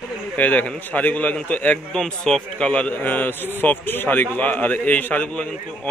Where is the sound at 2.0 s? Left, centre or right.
Centre.